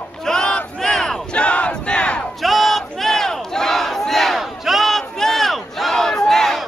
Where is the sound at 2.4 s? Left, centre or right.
Centre.